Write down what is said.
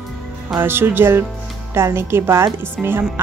और शुद्ध जल डालने के बाद इसमें हम